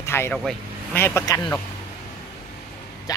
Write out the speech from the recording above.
ไทยหรอกเว้ย ไม่ให้ประกันหรอก จะ